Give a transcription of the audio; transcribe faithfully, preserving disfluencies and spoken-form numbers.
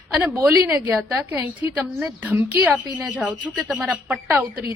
અને બોલીને ગયા હતા કે અહીંથી તમને ધમકી આપીને જાઉં છું કે તમારા પટ્ટા ઉતરી.